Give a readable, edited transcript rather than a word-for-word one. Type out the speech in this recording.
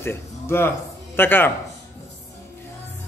Да. Така.